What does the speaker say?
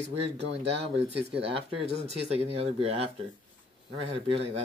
It's weird going down, but it tastes good after. It doesn't taste like any other beer after. I never had a beer like that.